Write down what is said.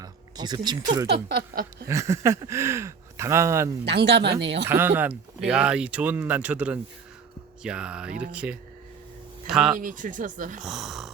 기습 침투를 좀 당황한 난감하네요. 어? 당황한. 네. 야, 이 좋은 난초들은 야, 이렇게 다 줄 섰어.